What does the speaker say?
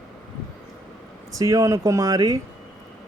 Zion Kumari.